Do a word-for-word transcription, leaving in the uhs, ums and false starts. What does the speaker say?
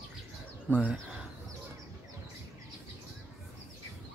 មើល។